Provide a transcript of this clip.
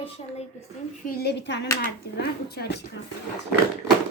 Eşyaları göstereyim. Şöyle bir tane merdiven uçağa çıkması için.